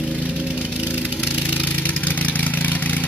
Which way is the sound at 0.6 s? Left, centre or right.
Right.